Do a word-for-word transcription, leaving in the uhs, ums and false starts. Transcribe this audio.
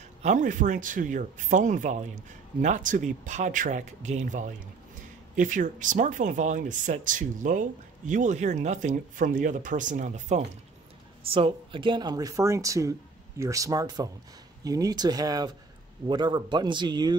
I'm referring to your phone volume, not to the PodTrak gain volume. If your smartphone volume is set too low, you will hear nothing from the other person on the phone. So again, I'm referring to your smartphone. You need to have whatever buttons you use.